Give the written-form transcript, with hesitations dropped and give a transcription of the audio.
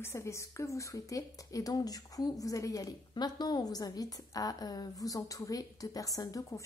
Vous savez ce que vous souhaitez et donc du coup vous allez y aller. Maintenant, on vous invite à vous entourer de personnes de confiance.